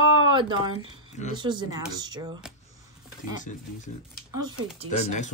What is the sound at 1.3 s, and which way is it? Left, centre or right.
Speech, centre.